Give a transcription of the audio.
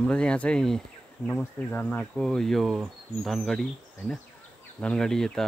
हाम्रो यहाँ चाहिँ नमस्ते झरनाको यो धनगढी हैन, धनगढी यता।